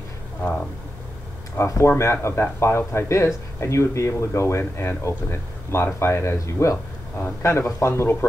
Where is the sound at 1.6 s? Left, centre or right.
Left.